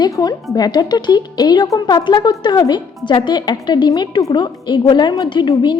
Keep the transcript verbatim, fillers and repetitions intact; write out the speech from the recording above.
দেখুন, ব্যাটারটা ঠিক এই রকম পাতলা করতে হবে যাতে একটা ডিমের টুকরো এই গোলার মধ্যে ডুবিয়ে।